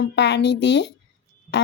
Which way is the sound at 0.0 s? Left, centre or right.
Left.